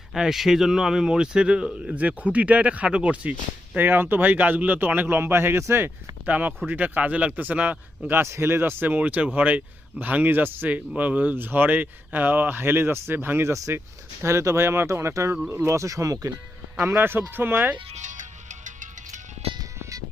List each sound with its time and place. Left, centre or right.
0.1 s speech: centre; by 3.3 s right
3.8 s speech: right
6.2 s speech: right
8.2 s speech: right
8.9 s speech: right
13.4 s speech: right
16.8 s speech: right